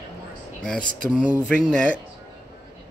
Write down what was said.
That's the moving net.